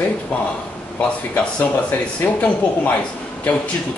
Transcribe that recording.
Com a classificação para a Série C, ou que é um pouco mais, que é o título?